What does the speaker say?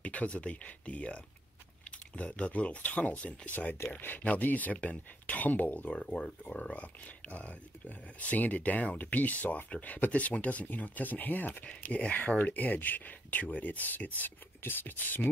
Because of the little tunnels inside there. Now these have been tumbled or sanded down to be softer, but this one doesn't, you know, it doesn't have a hard edge to it. It's smooth.